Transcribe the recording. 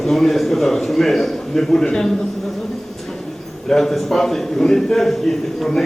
Вони сказали, що ми не будемо лягати спати, і вони теж діти про них.